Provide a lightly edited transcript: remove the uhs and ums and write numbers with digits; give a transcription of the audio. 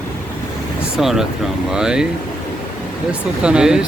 Sonra tramvay ve Sultanahmet.